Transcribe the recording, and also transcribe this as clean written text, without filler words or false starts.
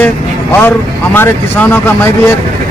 और हमारे किसानों का मैं भी एक।